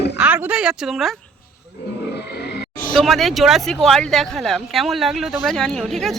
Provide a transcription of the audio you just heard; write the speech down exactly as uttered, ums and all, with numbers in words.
আর কোথায় যাচ্ছ তোমরা? তোমাদের জুরাসিক ওয়ার্ল্ড দেখালাম, কেমন লাগলো তোমরা জানিও, ঠিক আছে?